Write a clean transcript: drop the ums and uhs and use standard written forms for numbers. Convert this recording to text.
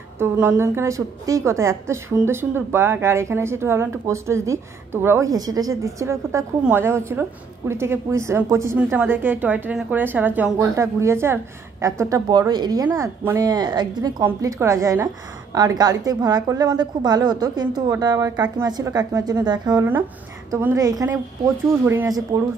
তো নন্দনকাননে সত্যিই কথা এত সুন্দর সুন্দর বাঘ, আর এখানে এসে একটু ভাবলাম একটু পোস্ট টোস্ট দিই, তো ওরাও হেসে টেসে দিচ্ছিলো, তা খুব মজা হচ্ছিলো। 20 থেকে 25 মিনিট আমাদেরকে টয় ট্রেনে করে সারা জঙ্গলটা ঘুরিয়েছে। আর এতটা বড় এরিয়া না, মানে একদিনে কমপ্লিট করা যায় না। আর গাড়িতে ভাড়া করলে আমাদের খুব ভালো হতো, কিন্তু ওটা আবার কাকিমা ছিল, কাকিমার জন্য দেখা হলো না। তো বন্ধুরা এখানে প্রচুর হরিণ আছে,